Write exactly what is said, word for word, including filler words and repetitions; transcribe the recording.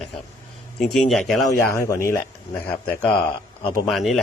นะครับ จริงๆ อยากจะเล่ายาวให้กว่านี้แหละนะครับ แต่ก็เอาประมาณนี้แหละ